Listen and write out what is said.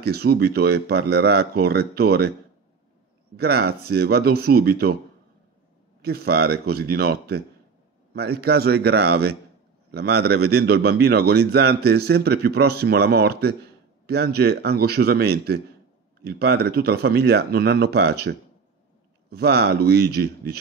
Anche subito e parlerà col rettore. Grazie, vado subito. Che fare così di notte? Ma il caso è grave. La madre, vedendo il bambino agonizzante, sempre più prossimo alla morte, piange angosciosamente. Il padre e tutta la famiglia non hanno pace. Va, Luigi, dice.